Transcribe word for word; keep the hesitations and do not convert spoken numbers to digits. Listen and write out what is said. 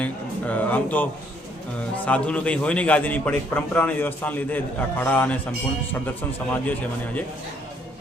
આમ તો સાધુનું કંઈ હોય નહીં ગાદીની, પણ એક પરંપરાની વ્યવસ્થાને લીધે અખાડા અને સંપૂર્ણ સદર્શન સમાજ જે છે મને આજે.